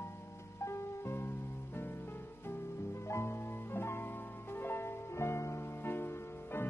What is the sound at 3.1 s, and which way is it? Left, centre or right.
Music, left.